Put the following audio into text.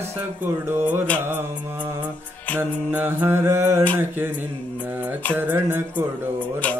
ಕೊಡೋ ರಾಮ, ನನ್ನ ಹರಣಕ್ಕೆ ನಿನ್ನ ಚರಣ ಕೊಡೋ.